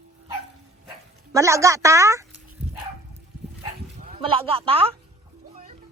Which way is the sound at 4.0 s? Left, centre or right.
Centre.